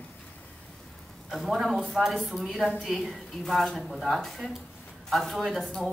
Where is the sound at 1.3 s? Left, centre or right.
Centre.